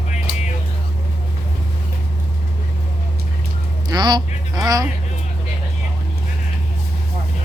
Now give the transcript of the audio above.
เอาเอา